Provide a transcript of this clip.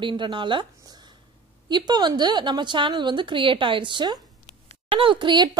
அப்படின்றனால இப்போ வந்து நம்ம சேனல் வந்து கிரியேட் ஆயிருச்சு. Channel create.